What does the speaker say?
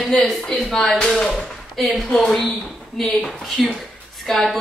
And this is my little employee named Cuke Sky.